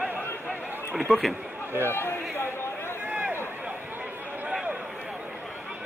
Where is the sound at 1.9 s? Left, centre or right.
Left.